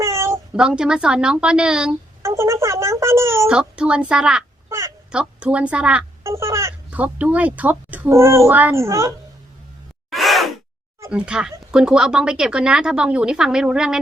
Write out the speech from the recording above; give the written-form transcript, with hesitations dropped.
บองจะมาสอนน้องป.1 บองจะมาสอนน้องป.1 ทบทวนสระ ทบทวนสระ ทบด้วยทบทวนค่ะ คุณครูเอาบองไปเก็บก่อนนะ ถ้าบองอยู่นี่ฟังไม่รู้เรื่องแ